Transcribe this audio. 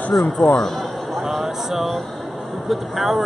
Mushroom farm. So we put the power